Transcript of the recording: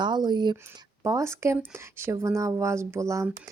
Вдалої Паски, щоб вона у вас була.